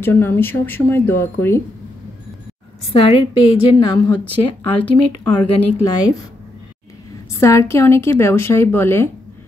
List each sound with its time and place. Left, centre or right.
0.0 s a woman's voice: centre
2.9 s a woman's voice: left
4.8 s speech: centre
5.8 s a woman's voice: centre
7.3 s a woman's voice: centre